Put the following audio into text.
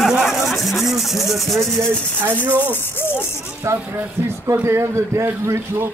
Welcome to you to the 38th annual San Francisco Day of the Dead Ritual.